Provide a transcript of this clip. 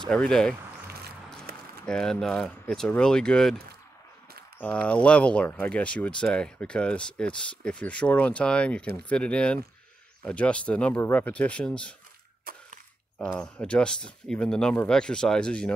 Every day. And it's a really good leveler, I guess you would say, because it's, if you're short on time, you can fit it in, adjust the number of repetitions, adjust even the number of exercises.